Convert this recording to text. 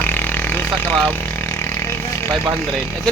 Doon sa crab, 500. Eh,